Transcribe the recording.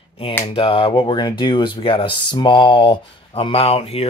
And what we're going to do is we got a small amount here.